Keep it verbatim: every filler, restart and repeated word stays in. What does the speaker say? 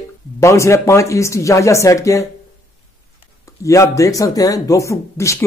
बावन पाँच east Yahya set के हैं। ये आप देख सकते हैं दो फुट डिश के।